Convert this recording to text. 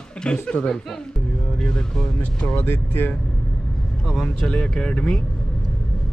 Mister alpha. और ये देखो मिस्टर आदित्य। अब हम चले एकेडमी।